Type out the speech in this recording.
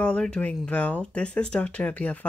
All are doing well. This is Dr. Abia.